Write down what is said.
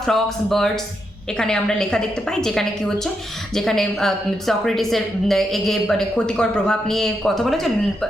Frogs, birds, এখানে আমরা লেখা দেখতে পাই, যেখানে কি হচ্ছে, যেখানে সক্রেটিসের এগে মানে ক্ষতিকর প্রভাব নিয়ে কথা বলা হচ্ছে।